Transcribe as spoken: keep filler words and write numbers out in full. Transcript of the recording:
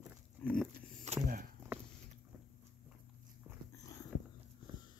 Yeah.